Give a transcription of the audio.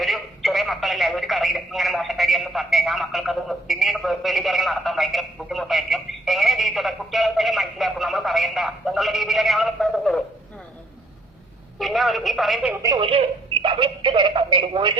ഒരു ചെറിയ മക്കളല്ലേ, അവർക്ക് അറിയില്ല ഇങ്ങനെ മോശക്കാരിയെന്ന് പറഞ്ഞു കഴിഞ്ഞാൽ ആ മക്കൾക്കത് പിന്നീട് വെളിയിലിറങ്ങി നടത്താൻ ഭയങ്കര ബുദ്ധിമുട്ടായിരിക്കും. എങ്ങനെ ജീവിച്ചോട്ടെ, കുട്ടികളെ തന്നെ മനസ്സിലാക്കും, നമ്മൾ പറയണ്ട എന്നുള്ള രീതിയിലാണ് ഞങ്ങൾ സംസാരിക്കുന്നത്. പിന്നെ ഒരു ഈ പറയുമ്പോ ഇതിൽ ഒരു അത് ഇതുവരെ പറഞ്ഞതിൽ ഒരു